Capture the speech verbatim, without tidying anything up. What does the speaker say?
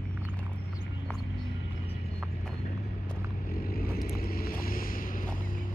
(no speech)